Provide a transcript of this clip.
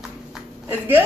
It's good.